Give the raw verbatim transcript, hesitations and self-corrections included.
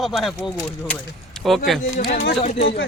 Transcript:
પાસે પોગવો જોવે. ઓકે.